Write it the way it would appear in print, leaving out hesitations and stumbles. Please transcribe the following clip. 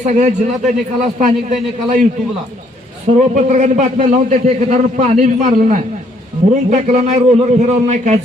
सगळ्या जिल्हा दैनिकाला, स्थानिक दैनिकाला, युट्यूबला सर्व पत्रकारांनी बातम्या लावून त्या ठेकेदारानं पाणी बी मारलं नाही, मुरुम टाकला नाही, रोलर फिरवलं नाही, काय.